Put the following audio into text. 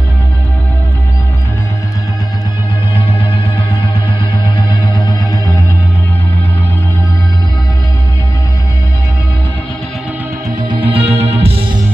(no speech)